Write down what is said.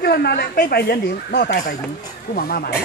Kilan na le pei pai lian ding, no tai pai ding. Kumang mahmah.